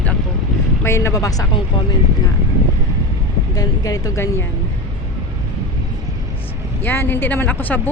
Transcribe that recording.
Ako. May nababasa akong comment na ganito ganyan. Yan, hindi naman ako sa.